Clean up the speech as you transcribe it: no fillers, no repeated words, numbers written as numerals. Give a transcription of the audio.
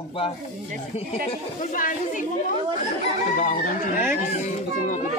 Pa. Next.